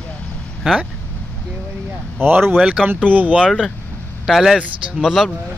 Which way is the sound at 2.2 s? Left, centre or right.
Right.